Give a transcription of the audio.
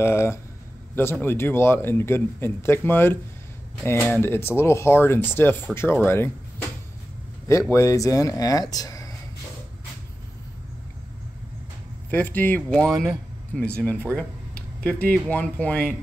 Doesn't really do a lot in thick mud, and it's a little hard and stiff for trail riding. It weighs in at 51, let me zoom in for you, 51.